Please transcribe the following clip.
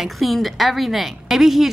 I cleaned everything. Maybe he